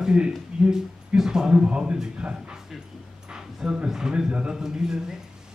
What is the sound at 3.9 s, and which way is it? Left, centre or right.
A man's voice, centre.